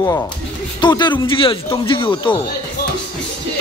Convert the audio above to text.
좋아. 또 때려 움직여야지. 또 움직이고 또.